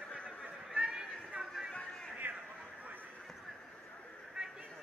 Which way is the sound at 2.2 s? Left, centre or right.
Right.